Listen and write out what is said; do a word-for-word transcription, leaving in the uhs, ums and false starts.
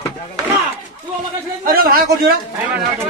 আরে ভাড়া করছো।